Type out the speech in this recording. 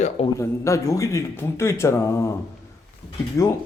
나 여기도 붕 떠 있잖아.